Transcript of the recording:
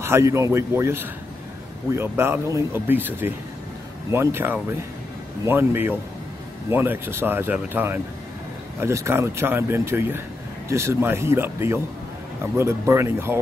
How you doing, Weight Warriors? We are battling obesity, one calorie, one meal, one exercise at a time. I just kind of chimed into you. This is my heat up deal. I'm really burning hard.